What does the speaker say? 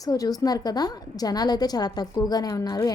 So చూస్తున్నారు కదా, జనాలు అయితే చాలా తక్కువగానే ఉన్నారు.